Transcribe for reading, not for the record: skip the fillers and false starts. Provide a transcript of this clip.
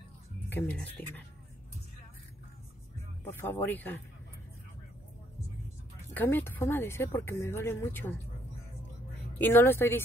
Que me lastiman. Por favor, hija, cambia tu forma de ser porque me duele mucho. Y no lo estoy diciendo.